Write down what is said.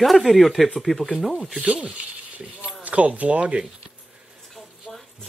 Got to videotape so people can know what you're doing. See? It's called vlogging. It's called what?